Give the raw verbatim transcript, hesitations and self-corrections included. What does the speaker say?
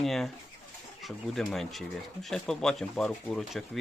Що буде менший вес. Ну, зараз побачимо, пару курочок.